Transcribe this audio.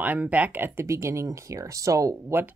I'm back at the beginning here. So what